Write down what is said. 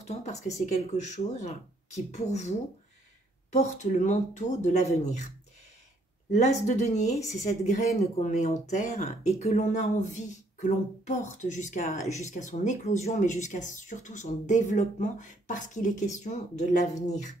Parce que c'est quelque chose qui, pour vous, porte le manteau de l'avenir. L'as de denier, c'est cette graine qu'on met en terre et que l'on a envie, que l'on porte jusqu'à son éclosion, mais jusqu'à surtout son développement, parce qu'il est question de l'avenir.